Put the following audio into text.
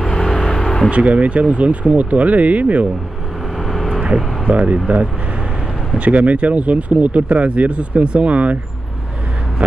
Antigamente eram uns ônibus com motor. Olha aí, meu. Barbaridade. Antigamente eram uns ônibus com motor traseiro, suspensão a ar.